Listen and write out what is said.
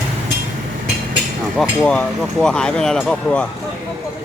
พ่อครัว พ่อครัวหายไปไหนล่ะพ่อครัว